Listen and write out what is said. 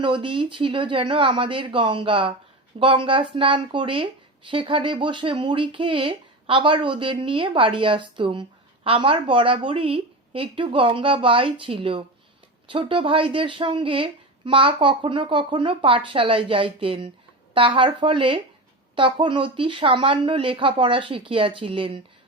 নদীই ছিল যেন আমাদের গঙ্গা। গঙ্গা স্নান করে সেখানে বসে মুড়ি খেয়ে আবার ওদের নিয়ে বাড়ি আসতুম। আমার বরাবরই একটু গঙ্গা বাই ছিল। ছোট ভাইদের সঙ্গে মা কখনো কখনো পাঠশালায় যাইতেন, তাহার ফলে তখন অতি সামান্য লেখাপড়া শিখিয়াছিলেন।